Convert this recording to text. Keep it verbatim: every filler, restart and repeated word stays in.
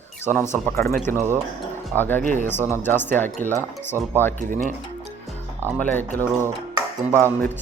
So ನಾನು ಸ್ವಲ್ಪ ಕಡಿಮೆ ತಿನ್ನೋದು, ಹಾಗಾಗಿ ಸೊ ನಾನು ಜಾಸ್ತಿ ಹಾಕಿಲ್ಲ, ಸ್ವಲ್ಪ ಹಾಕಿದ್ದೀನಿ. ಆಮೇಲೆ ಕೆಲವರು ತುಂಬ ಮಿರ್ಚಿ.